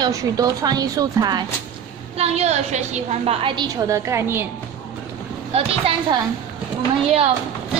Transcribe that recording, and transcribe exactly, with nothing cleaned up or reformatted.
有许多创意素材，让幼儿学习环保爱地球的概念。而第三层，我们也有。